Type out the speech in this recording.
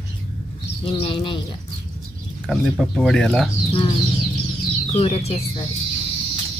ఇన్ని అయినాయి ఇక. కందిపప్పు వడియాలా? కూర చేస్తారు.